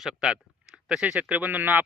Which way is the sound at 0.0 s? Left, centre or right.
Centre.